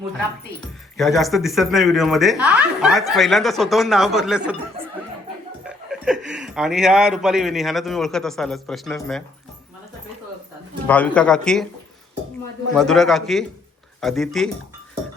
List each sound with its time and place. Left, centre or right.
0.9 s speech: centre
5.6 s speech: centre
10.8 s speech: centre
12.7 s speech: centre